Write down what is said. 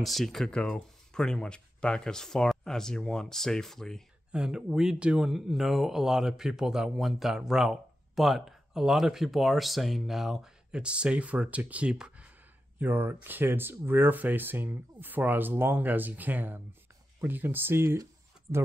Seat could go pretty much back as far as you want safely. And we do know a lot of people that went that route, but a lot of people are saying now it's safer to keep your kids rear facing for as long as you can. But you can see the